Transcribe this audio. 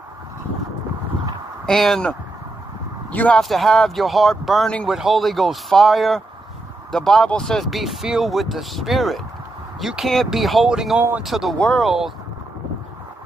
And you have to have your heart burning with Holy Ghost fire. The Bible says be filled with the Spirit. You can't be holding on to the world.